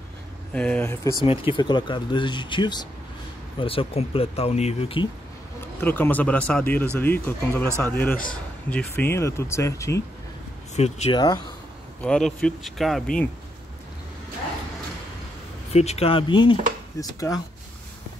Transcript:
Arrefecimento aqui foi colocado dois aditivos. Agora é só completar o nível aqui. Trocamos as abraçadeiras ali, colocamos as abraçadeiras de fenda, tudo certinho. Filtro de ar. Agora o filtro de cabine. Filtro de cabine desse carro.